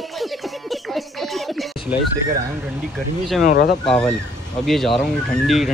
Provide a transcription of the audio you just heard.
Slice लेकर आया हूँ, ठंडी गर्मी से मैं हो रहा था पागल, अब ये जा रहा हूँ ठंडी।